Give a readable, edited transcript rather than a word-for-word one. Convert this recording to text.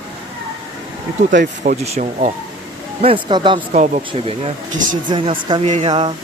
I tutaj wchodzi się, o, męska, damska obok siebie, nie? Jakieś siedzenia z kamienia.